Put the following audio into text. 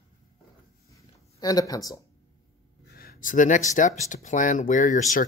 and a pencil. So the next step is to plan where your circuit